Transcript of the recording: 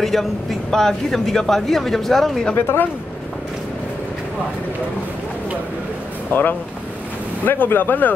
Dari jam pagi, jam 3 pagi sampai jam sekarang nih, sampai terang. Orang naik mobil apa, Ndal?